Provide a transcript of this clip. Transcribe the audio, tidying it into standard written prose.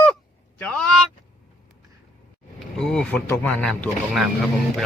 จอก โอ้ฝนตกมาน้ำท่วมลงน้ำครับผม.